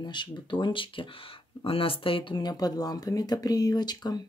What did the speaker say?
Наши бутончики. Она стоит у меня под лампами, эта прививочка.